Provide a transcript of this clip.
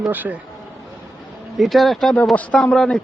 সে। এটার একটা ব্যবস্থা আমরা।